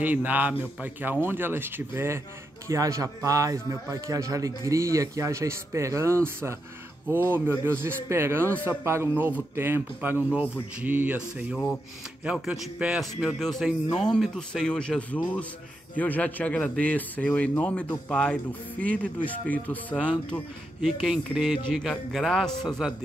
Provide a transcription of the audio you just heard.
Reinar, meu Pai, que aonde ela estiver, que haja paz, meu Pai, que haja alegria, que haja esperança. Oh, meu Deus, esperança para um novo tempo, para um novo dia, Senhor. É o que eu te peço, meu Deus, em nome do Senhor Jesus. Eu já te agradeço, Senhor, em nome do Pai, do Filho e do Espírito Santo. E quem crê, diga graças a Deus.